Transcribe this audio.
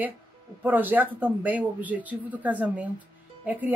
O projeto também, o objetivo do casamento é criar